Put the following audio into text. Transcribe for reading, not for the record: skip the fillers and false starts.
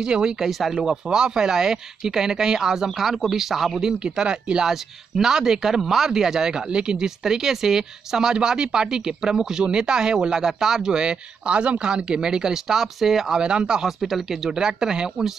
चीज़ें हुई, कई सारे लोग अफवाह फैलाए कि कहीं ना कहीं आजम खान को भी शहाबुद्दीन की तरह इलाज ना देकर मार दिया जाएगा। लेकिन जिस तरीके से समाजवादी पार्टी के प्रमुख जो नेता है वो लगातार जो है आजम खान के मेडिकल स्टाफ से, वेदांता हॉस्पिटल के जो डायरेक्टर हैं उनसे।